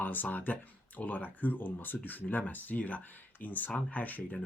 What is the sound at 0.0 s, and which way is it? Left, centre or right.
Speech, left.